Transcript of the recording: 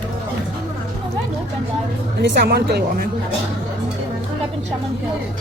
อันนี้แซลมอน grill ไหม มันเป็นแซลมอน grill.